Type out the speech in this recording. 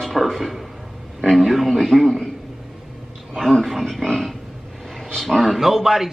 Perfect. And you're only human. Learn from it, man. Just learn. Nobody's